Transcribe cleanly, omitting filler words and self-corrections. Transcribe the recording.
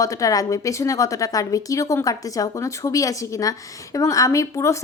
কতটা রাখবে, পেছনে কতটা কাটবে, কীরকম কাটতে চাও, কোনো ছবি আছে কি না। এবং আমি পুরো।